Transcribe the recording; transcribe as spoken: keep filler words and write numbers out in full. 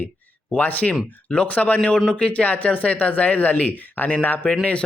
वाशिम लोकसभा निवडणुकीची आचारसंहिता जाहीर झाली आणि नाफेडने.